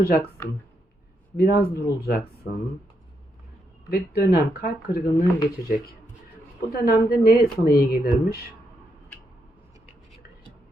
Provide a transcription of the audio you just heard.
Duracaksın. Biraz durulacaksın. Ve dönem kalp kırgınlığı geçecek. Bu dönemde ne sana iyi gelirmiş?